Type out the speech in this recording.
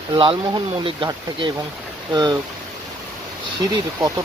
লালমোহন মৌলিক ঘাট থেকে এবং সিঁড়ির কত।